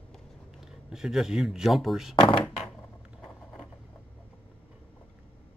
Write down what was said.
I should just use jumpers.